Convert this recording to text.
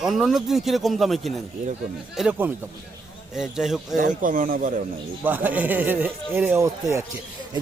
অন্যান্য দিন কিরকম দামে কিনেন? এরকমই। এরকমই দাম। যাই হোক, দাম কমেও না বাড়েও না। বা এর অবস্থায় আছে।